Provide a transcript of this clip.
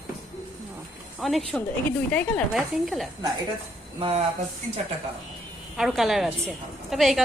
অনেক সুন্দর। এ কি দুইটাই কালার ভাইয়া, পিঙ্ক কালার? না, এটা আপনার তিন চারটা কালার। আরো কালার আছে, তবে এই।